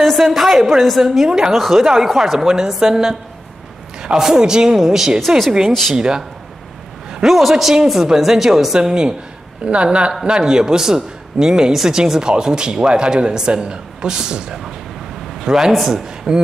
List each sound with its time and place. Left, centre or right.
0.0 s a woman's voice: centre
5.7 s speech: centre
5.9 s speech: right
7.2 s a woman's voice: centre
15.7 s a woman's voice: centre
16.3 s speech: right